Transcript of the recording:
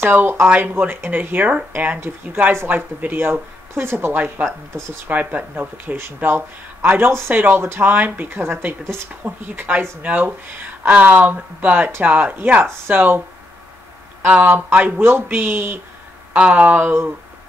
So I'm going to end it here, and if you guys like the video, please hit the like button, the subscribe button, notification bell. I don't say it all the time because I think at this point you guys know. Yeah, so I will be